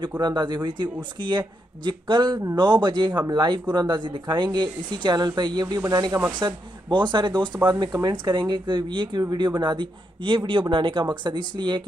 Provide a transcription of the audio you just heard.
जो कुरानदाजी हुई थी उसकी है जी। कल 9 बजे हम लाइव कुरानदाजी दिखाएंगे इसी चैनल पर। ये वीडियो बनाने का मकसद, बहुत सारे दोस्त बाद में कमेंट्स करेंगे कि ये क्यों वीडियो बना दी, ये वीडियो बनाने का मकसद इसलिए है कि।